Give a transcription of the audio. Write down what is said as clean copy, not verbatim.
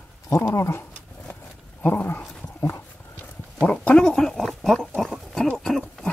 あららら。あらら。あら。あら、この子、この、あら、あら、あら、この子、この子。